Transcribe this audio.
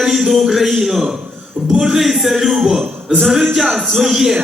Рідну Україну. Борися, любо, за життя своє.